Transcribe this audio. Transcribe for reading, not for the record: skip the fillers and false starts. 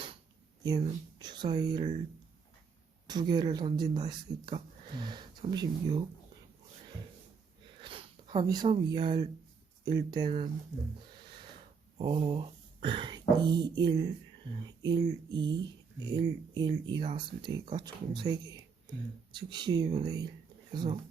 얘는 주사위를 두 개를 던진다 했으니까 36. 합이 3 이하일 때는 2, 1, 1, 2, 1, 1, 2 나왔을 테니까 총 3개, 즉 12분의 1 해서.